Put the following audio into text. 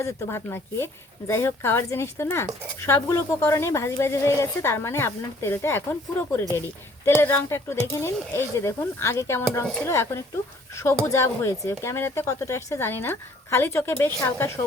যেত ভাত মাখিয়ে। যাই হোক, খাওয়ার জিনিস তো না। সবগুলো উপকরণই ভাজি ভাজি হয়ে গেছে, তার মানে আপনার তেলটা এখন পুরোপুরি রেডি। তেলের রঙটা একটু দেখে নিন। এই যে দেখুন, আগে কেমন রং ছিল, এখন একটু সবুজ আব হয়েছে। ক্যামেরাতে কতটা আসছে জানি না, খালি চোখে বেশ হালকা।